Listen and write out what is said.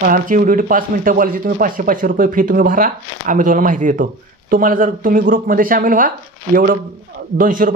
पण आमची एवढी एवढी 5 मिनटं बोलायची, तुम्ही 500-500 रुपये फी तुम्ही भरा, आम्ही तुम्हाला माहिती देतो. तुम्हाला जर तुम्ही ग्रुपमध्ये सामील व्हा, एवढं 200 रुपये.